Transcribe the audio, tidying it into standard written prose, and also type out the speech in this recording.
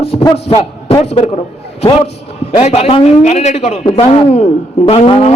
Force, force বের করো। Force. এই গাড়ি রেডি করো। বাং বাং।